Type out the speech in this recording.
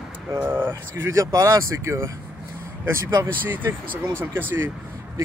Ce que je veux dire par là, c'est que la superficialité, ça commence à me casser les